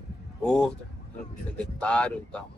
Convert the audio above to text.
Gordo, sedentário, tava.